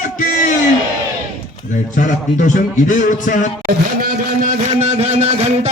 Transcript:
Right, చాలా సంతోషం. ఇదే ఉత్సాహం. ఘన ఘన ఘన ఘన ఘంట.